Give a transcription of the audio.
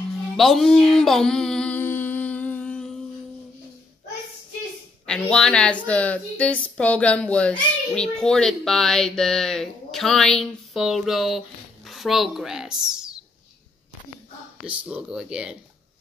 Boom, boom. And one as this program was reported by the Kind Photo Progress. This logo again.